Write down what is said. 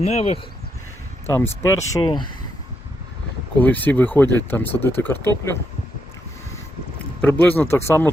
Невих, там спершу, коли всі виходять там садити картоплю. Приблизно так само.